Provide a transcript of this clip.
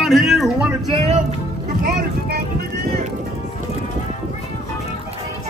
Here who want to jam, the party's about to begin.